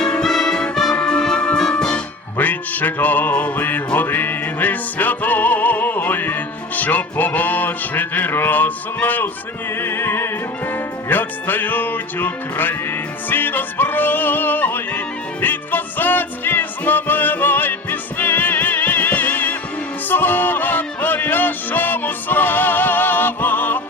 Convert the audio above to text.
Ми чекали години святої, щоб побачити раз не у сні, як стають українці до зброї під козацькі знамена й пісні. Слава творящому слава!